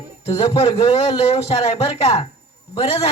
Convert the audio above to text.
तुझं पोरग लय हुशार आहे बर का. बरं.